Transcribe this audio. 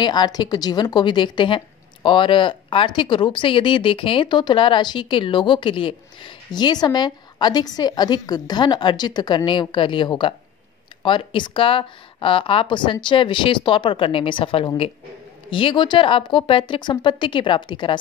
आर्थिक जीवन को भी देखते हैं और आर्थिक रूप से यदि देखें तो तुला राशि के लोगों के लिए ये समय अधिक से अधिक धन अर्जित करने के लिए होगा और इसका आप संचय विशेष तौर पर करने में सफल होंगे। ये गोचर आपको पैतृक संपत्ति की प्राप्ति करा।